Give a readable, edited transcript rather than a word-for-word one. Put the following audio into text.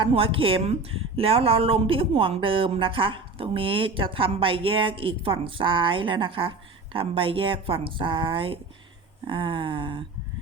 หัวเข็มแล้วเราลงที่ห่วงเดิมนะคะ ตรงนี้จะทำใบแยกอีกฝั่งซ้ายแล้วนะคะทำใบแยกฝั่งซ้าย